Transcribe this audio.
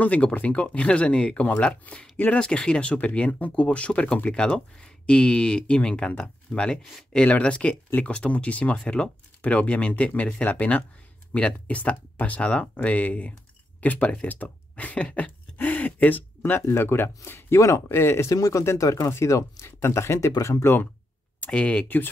Un 5x5, que no sé ni cómo hablar. Y la verdad es que gira súper bien, un cubo súper complicado y me encanta, ¿vale? La verdad es que le costó muchísimo hacerlo, pero obviamente merece la pena. Mirad esta pasada. ¿Qué os parece esto? Es una locura. Y bueno, estoy muy contento de haber conocido tanta gente. Por ejemplo, Cubes.